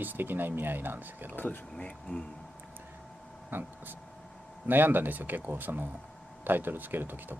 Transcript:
的な意味合いなんですけど。そうですよね。うん。なんか悩んだんですよ、結構そのタイトルつける時と。